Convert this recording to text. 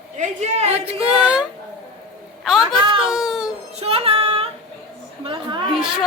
এই যে পুচকু, ও পুচকু, সোনা। ভীষণ।